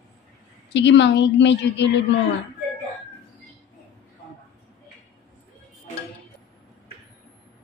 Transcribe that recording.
Sige, Mang, medyo gilid mo nga.